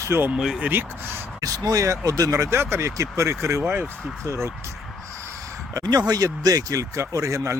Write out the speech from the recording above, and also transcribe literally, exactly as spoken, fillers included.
Сьомий рік. Існує один радіатор, який перекриває всі ці роки. В нього є декілька оригінальних.